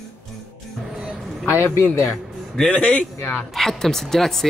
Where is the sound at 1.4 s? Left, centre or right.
Left.